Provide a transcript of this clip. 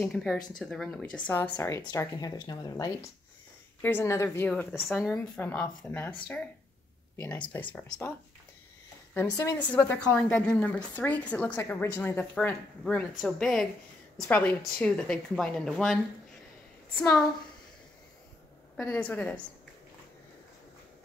In comparison to the room that we just saw. Sorry, it's dark in here. There's no other light. Here's another view of the sunroom from off the master. Be a nice place for a spa. I'm assuming this is what they're calling bedroom number 3, because it looks like originally the front room that's so big was probably 2 that they combined into one. Small, but it is what it is.